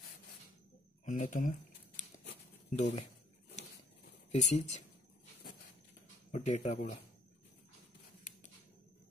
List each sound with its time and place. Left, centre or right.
1.0 s speech: left
2.8 s speech: left
4.3 s speech: left
6.3 s speech: left